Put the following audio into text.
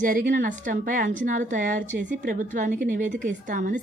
జరిగిన నష్టంపై అంచనాలు తయారు చేసి ప్రభుత్వానికి నివేదిక ఇస్తామని.